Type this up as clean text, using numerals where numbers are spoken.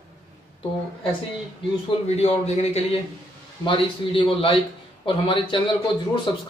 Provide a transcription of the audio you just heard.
तो ऐसी useful video और देखने के लिए हमारी इस वीडियो को लाइक और हमारे चैनल को ज़रूर सब्सक्राइब।